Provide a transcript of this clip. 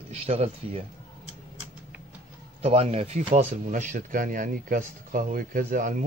اشتغلت فيها. طبعا في فاصل منشط كان، يعني كاسة قهوة كذا.